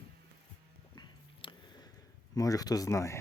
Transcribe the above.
Може, хто знає.